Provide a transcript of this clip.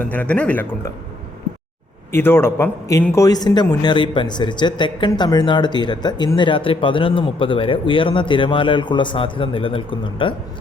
ബന്ധനത്തിന് വിലക്കുണ്ട്. ഇതോടൊപ്പം ഇൻകോയിസിന്റെ മുന്നറിയിപ്പനുസരിച്ച് തെക്കൻ തമിഴ്നാട് തീരത്ത് ഇന്ന് രാത്രി 11:30 വരെ ഉയർന്ന തിരമാലകൾക്കുള്ള സാധ്യത നിലനിൽക്കുന്നുണ്ട്.